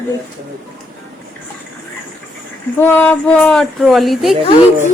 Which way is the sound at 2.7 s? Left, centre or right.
Centre.